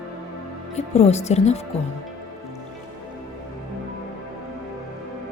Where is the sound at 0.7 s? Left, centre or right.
Centre.